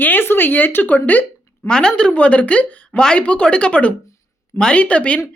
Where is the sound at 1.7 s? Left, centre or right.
Left.